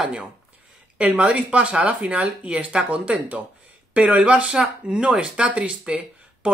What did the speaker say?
Año. El Madrid pasa a la final y está contento, pero el Barça no está triste.